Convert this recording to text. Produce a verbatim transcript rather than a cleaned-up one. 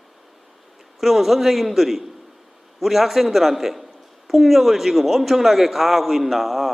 그러면 선생님들이 우리 학생들한테 폭력을 지금 엄청나게 가하고 있나?